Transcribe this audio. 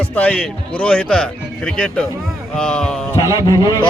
స్థాయి పురోహిత క్రికెట్. చాలా.